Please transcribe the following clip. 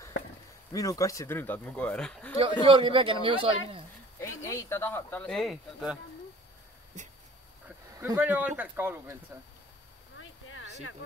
Minu kassid ründavad mu koera. Georgi ei peagi enam jõusaali minema. Ei, ta tahab, talle. Ei, ta. Kui palju Albert kaalub üldse? Ma ei tea, üle.